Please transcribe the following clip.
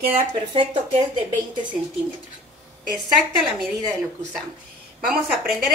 Queda perfecto, que es de 20 centímetros. Exacta la medida de lo que usamos. Vamos a prender.